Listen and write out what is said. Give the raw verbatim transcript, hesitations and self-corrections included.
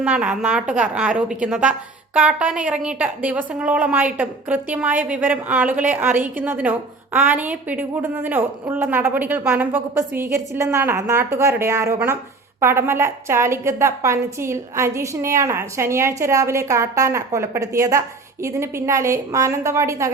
എന്നാണ് നാട്ടുകാർ ആരോപിക്കുന്നത്. കാട്ടാന ഇറങ്ങിയിട്ട് ദിവസങ്ങളോളമായിട്ടും കൃത്യമായ വിവരം ആളുകളെ അറിയിക്കുന്നതിനോ ആനയെ പിടികൂടുന്നതിനോ ഉള്ള നടപടികൾ വനം വകുപ്പ് സ്വീകരിച്ചില്ലെന്നാണ് നാട്ടുകാരുടെ ആരോപണം. പടമല ചാലിഗദ്ദ പനച്ചിയിൽ അജീഷിനെയാണ് ശനിയാഴ്ച രാവിലെ കാട്ടാന കൊലപ്പെടുത്തിയത്. ഇതിന് പിന്നാലെ മാനന്തവാടി നഗര.